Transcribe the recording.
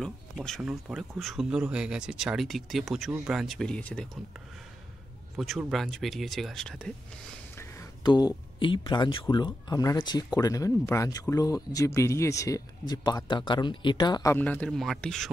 বসানোর পরে খুব সুন্দর হয়ে গেছে, চারিদিক দিয়ে প্রচুর ব্রাঞ্চ বেরিয়েছে, দেখুন প্রচুর ব্রাঞ্চ বেরিয়েছে গাছটাতে। তো এই ব্রাঞ্চগুলো আপনারা চেক করে নেবেন, ব্রাঞ্চগুলো যে বেরিয়েছে যে পাতা, কারণ এটা আপনাদের মাটির সঙ্গে।